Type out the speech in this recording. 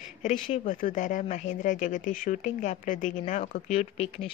రిషి వసుధార మహేంద్ర జగతి shooting యాప్లో దిగిన ఒక క్యూట్ పిక్ని.